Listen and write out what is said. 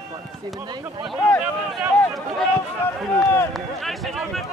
What, 17?